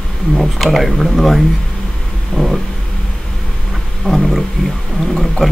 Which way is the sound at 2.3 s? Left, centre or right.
Left.